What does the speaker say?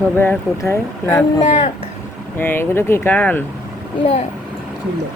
হবে আর কোথায় নাক হবে? হ্যাঁ, এগুলো কি কান? না।